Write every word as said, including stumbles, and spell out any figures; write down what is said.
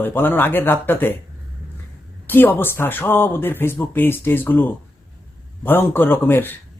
পালানোর আগের রাতটাতে কি অবস্থা, সব ওদের ফেসবুক পেজ টেজগুলো ভয়ঙ্কর রকমের।